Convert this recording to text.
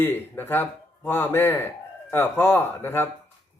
นะครับ พ่อแม่ พ่อนะครับ